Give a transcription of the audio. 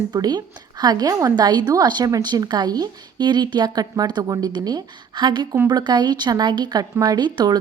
ಪುಡಿ, ಹಾಗೆ ಒಂದು 5 ಹಸಿಮೆಣಸಿನ್ಕಾಯಿ ಈ ರೀತಿಯಾಗಿ ಕಟ್ ಮಾಡಿ ತೊಗೊಂಡಿದ್ದೀನಿ. ಹಾಗೆ ಕುಂಬಳಕಾಯಿ ಚೆನ್ನಾಗಿ ಕಟ್ ಮಾಡಿ ತೊಳೆದು.